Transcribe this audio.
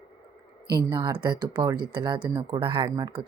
ಇನ್ನು ಅರ್ಧ ತುಪ್ಪ ಉಳಿದಿತ್ತಲ್ಲ, ಅದನ್ನು ಕೂಡ ಆ್ಯಡ್ ಮಾಡ್ಕೋತಾ.